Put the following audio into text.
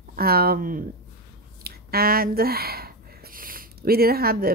And we didn't have the